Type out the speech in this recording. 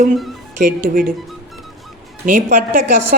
கேட்டுவிடு. நீ பட்ட கஷ்ட.